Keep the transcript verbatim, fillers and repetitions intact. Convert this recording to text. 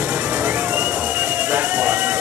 That one.